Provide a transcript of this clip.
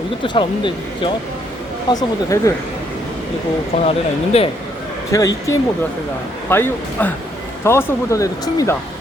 이것도 잘 없는데 있죠. 하우스 오브 더 데드 그리고 건 아레나 있는데 제가 이 게임 보고 놀랐습니다. 더 하우스 오브 더 데드 2입니다.